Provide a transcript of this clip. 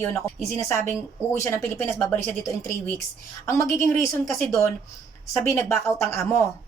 Yung sinasabing uuwi siya ng Pilipinas, babalik siya dito in 3 weeks. Ang magiging reason kasi doon, sabi nag-back out ang amo.